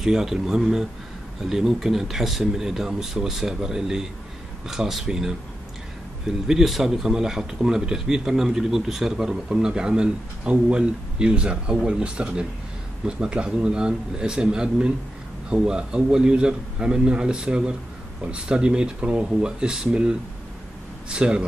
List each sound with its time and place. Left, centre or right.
0.0 s a man's voice: centre
6.4 s a man's voice: centre